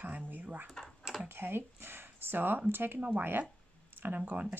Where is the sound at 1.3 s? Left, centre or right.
Right.